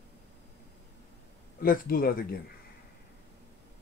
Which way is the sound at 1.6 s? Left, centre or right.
Left.